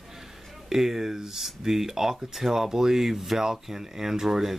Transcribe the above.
Is the Alcatel, I believe, Valken Android.